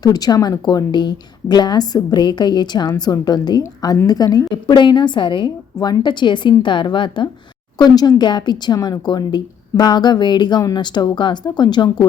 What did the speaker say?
తుడిచామనుకోండి glass break అయ్యే chance ఉంటుంది. అందుకని ఎప్పుడైనా సరే వంట చేసిన తర్వాత కొంచెం గ్యాప్ ఇచ్చామనుకోండి, బాగా వేడిగా ఉన్న స్టవ్ కాస్త కొంచెం.